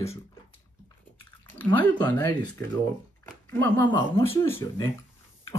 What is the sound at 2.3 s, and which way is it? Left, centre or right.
Speech, centre.